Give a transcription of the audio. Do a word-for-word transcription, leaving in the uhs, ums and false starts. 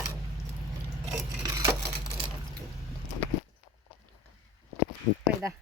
അപ്പോൾ ഇതാ.